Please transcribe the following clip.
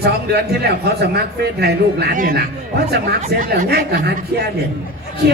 2 เดือนที่แล้วเขาสมัครเฟซให้ลูกหลานนี่ล่ะ พอสมัครเสร็จแล้วยายก็หัดเคลียร์เล่น